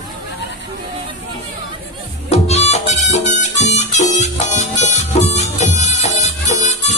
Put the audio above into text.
(no speech)